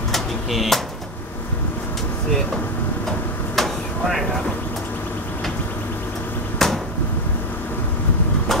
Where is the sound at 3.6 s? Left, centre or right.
Centre.